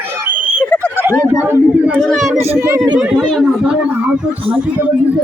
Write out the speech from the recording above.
এই যারা নিচে যাবে, দাঁড়িয়ে না, দাঁড়িয়ে না, হাসি হাসি। নিচে।